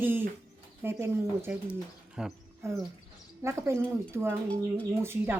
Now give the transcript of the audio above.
ดี ไม่เป็นงูใจดี ครับ เออ แล้วก็เป็นงูอีกตัวงูสีดำ